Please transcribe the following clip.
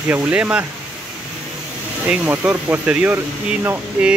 Yaulema en motor posterior Hino E.